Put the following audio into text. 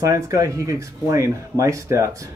Science guy, he could explain my stats.